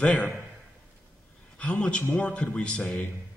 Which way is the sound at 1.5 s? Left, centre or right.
Centre.